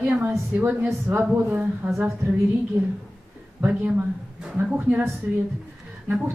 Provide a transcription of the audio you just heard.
Богема, сегодня свобода, а завтра вериги. Богема, на кухне рассвет, на кухне.